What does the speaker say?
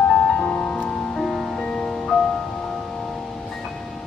(no speech)